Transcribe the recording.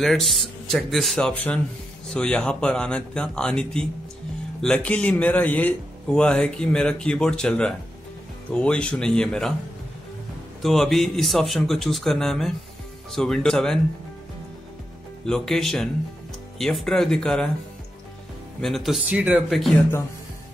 Let's check this option. So यहाँ पर आनी थी। लकीली मेरा ये हुआ है कि मेरा कीबोर्ड चल रहा है, तो वो इशू नहीं है मेरा। तो अभी इस ऑप्शन को चूज करना है हमें। So Windows 7 location F drive दिखा रहा है, मैंने तो सी ड्राइव पे किया था।